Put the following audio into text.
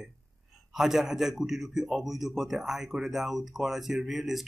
হাজার হাজার কোটি রুপি অবৈধ পথে আয় করে দাউদ করাচির রিয়েল।